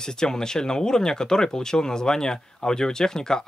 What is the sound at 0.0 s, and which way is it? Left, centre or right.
Speech, left.